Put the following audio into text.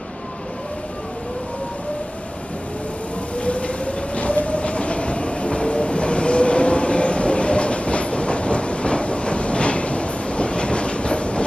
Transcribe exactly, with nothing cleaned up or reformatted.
(no speech)